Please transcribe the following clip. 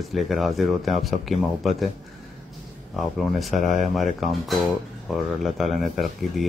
लेकर हाजिर होते हैं। आप सबकी मोहब्बत है, आप लोगों ने सराहा है हमारे काम को और अल्लाह ताला ने तरक्की दी।